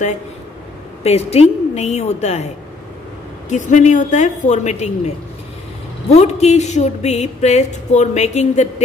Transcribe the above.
है, पेस्टिंग नहीं होता है। किसमें नहीं होता है? फॉर्मेटिंग में। What key should be pressed for making the